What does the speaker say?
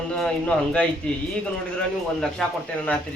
ಇನ್ನೂ ಹಂಗ ಐತಿ. ಈಗ ನೋಡಿದ್ರ ನೀವು 1 ಲಕ್ಷ ಕೊಡ್ತೇನೆ ಅನ್ನತ್ತೀರಿ.